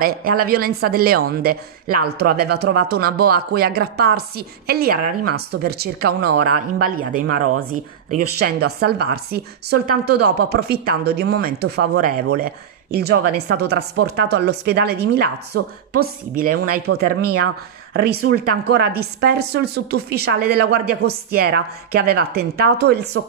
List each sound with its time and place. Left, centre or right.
0.0 s speech: right
18.3 s speech: right